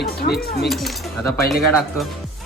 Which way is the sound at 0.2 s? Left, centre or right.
Left.